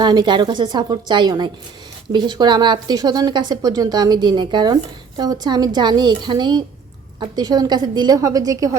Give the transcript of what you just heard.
আমি কারো কাছে সাপোর্ট চাইও নাই, বিশেষ করে আমার আত্মীয় স্বজনের কাছে পর্যন্ত আমি দিই নাই। কারণটা হচ্ছে আমি জানি এখানেই আত্মীয় স্বজনের কাছে দিলে হবে যে কি।